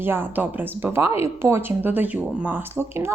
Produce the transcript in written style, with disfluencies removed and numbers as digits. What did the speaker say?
Я добре збиваю, потім додаю масло кімнатної.